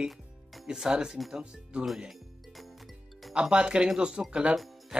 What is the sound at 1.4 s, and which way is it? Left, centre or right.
Speech, centre.